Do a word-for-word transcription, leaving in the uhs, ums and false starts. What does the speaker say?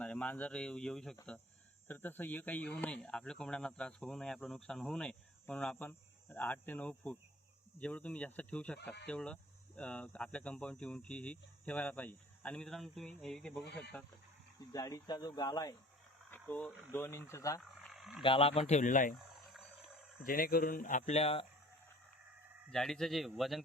आहे, मांजर येऊ येऊ शकतं. तर तसं हे काही येऊ नये, आपल्या कोंबड्यांना त्रास होऊ नये, आपलं नुकसान होऊ नये म्हणून आपण आठ ते नऊ फूट जेवढं तुम्ही जास्त ठेवू शकता तेवढं आपल्या कंपाऊंडची उंची ही ठेवायला पाहिजे. आणि मित्रांनो, तुम्ही हे इथे बघू शकता की जाळीचा जो गाला आहे तो दोन इंचचा गाला आपण ठेवलेला आहे, जेणेकरून आपल्या जाळीचं जे वजन.